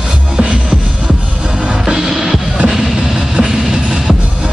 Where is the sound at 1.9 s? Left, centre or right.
Centre.